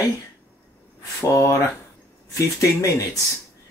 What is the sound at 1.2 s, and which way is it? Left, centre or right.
Speech, left.